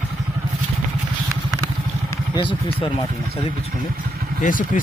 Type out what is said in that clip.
యేసుక్రీస్తు వారి మాటలను చదివించుకోండి. యేసుక్రీస్తు.